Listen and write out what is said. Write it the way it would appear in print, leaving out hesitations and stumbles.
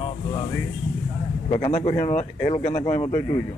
No, todavía. Lo que andan cogiendo es lo que andan con el motor tuyo.